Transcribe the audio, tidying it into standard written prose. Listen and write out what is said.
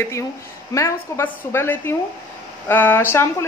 लेती हूँ। मैं उसको बस सुबह लेती हूँ, शाम को।